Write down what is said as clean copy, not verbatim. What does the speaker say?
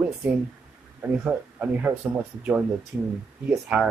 Winston, Ernie Hudson wants to join the team. He gets hired.